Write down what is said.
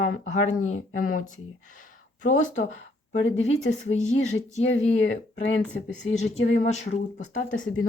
Вам гарні емоції. Просто передивіться свої життєві принципи, свій життєвий маршрут, поставте собі.